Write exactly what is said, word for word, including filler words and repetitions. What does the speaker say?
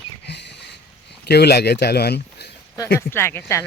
કેવું લાગે ચાલવાનું? સરસ લાગે ચાલ.